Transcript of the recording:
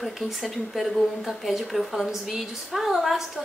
Pra quem sempre me pergunta, pede pra eu falar nos vídeos, fala lá a